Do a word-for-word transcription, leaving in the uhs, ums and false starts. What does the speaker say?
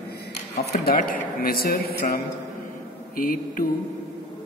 After that, measure from A to